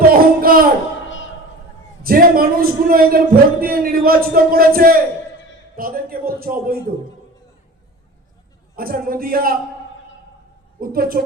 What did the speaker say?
অহংকার, যে মানুষগুলো এদের ভোট দিয়ে নির্বাচিত করেছে তাদেরকে বলছে অবৈধ। আচ্ছা, নদিয়া, উত্তর।